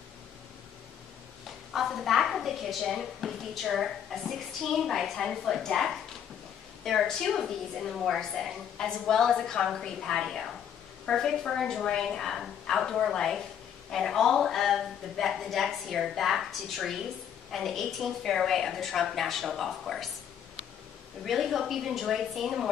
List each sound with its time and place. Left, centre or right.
1.7 s a woman's voice: centre
21.2 s a woman's voice: centre